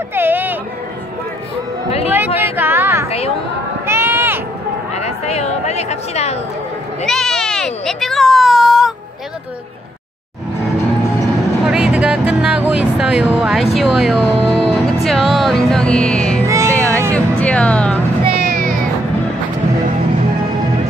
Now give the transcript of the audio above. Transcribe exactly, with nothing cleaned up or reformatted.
네. 빨리 퍼레이드 갈까요? 네. 알았어요. 빨리 갑시다. 네. Let's go. 내가 도울게. 퍼레이드가 끝나고 있어요. 아쉬워요. 그쵸, 민성이? 네. 네, 아쉽지요? 네.